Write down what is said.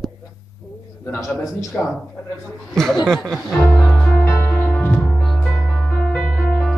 To je naša pesnička?